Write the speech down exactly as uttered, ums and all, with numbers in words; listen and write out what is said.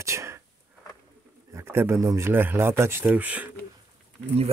Jak te będą źle latać, to już nie.